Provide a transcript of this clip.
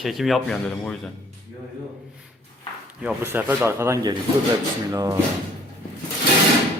Çekim yapmayalım dedim o yüzden. Yok yok. Ya bu sefer de arkadan geliyor. Tövbe bismillah.